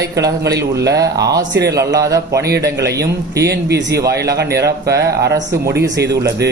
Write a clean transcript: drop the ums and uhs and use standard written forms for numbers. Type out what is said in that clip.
பல்கலைக்கழகங்களில் உள்ள ஆசிரியர் அல்லாத பணியிடங்களையும் TNPSC வாயிலாக நிரப்ப அரசு முடிவு செய்துள்ளது.